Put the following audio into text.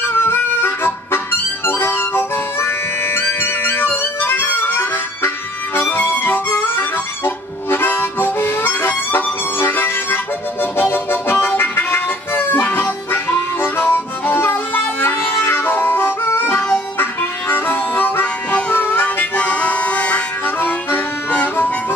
(no speech)